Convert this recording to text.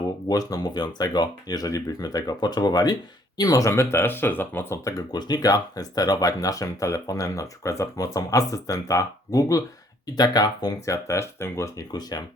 Głośno mówiącego, jeżeli byśmy tego potrzebowali. I możemy też za pomocą tego głośnika sterować naszym telefonem, na przykład za pomocą asystenta Google, i taka funkcja też w tym głośniku się